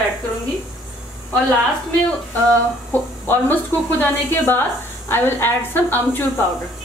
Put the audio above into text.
Add करूंगी और last में ऑलमोस्ट कुक हो जाने के बाद I will add some amchur powder.